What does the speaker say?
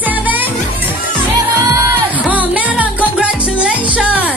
7? Meron! Oh, meron! Congratulations!